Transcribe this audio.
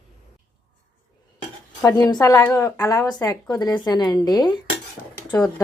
10 నిమిషాలు అలా సెక్క వదిలేసానండి. చూద్దాం.